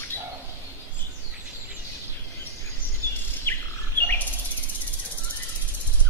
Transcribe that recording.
(no speech)